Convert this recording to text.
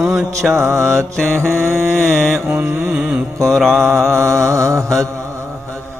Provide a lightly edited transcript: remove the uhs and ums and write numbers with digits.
पहुँचाते हैं उनको राहत।